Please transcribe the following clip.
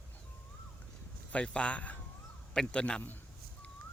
ไฟฟ้า เป็นตัวนำ